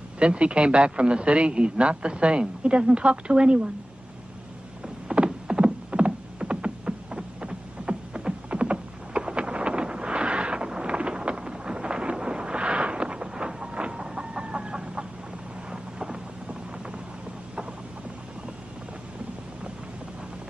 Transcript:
Since he came back from the city, he's not the same. He doesn't talk to anyone.